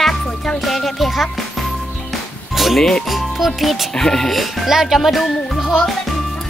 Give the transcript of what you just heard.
ครับสู่ช่องเชฟเพครับ วันนี้ พูดผิด เราจะมาดูหมูร้องกัน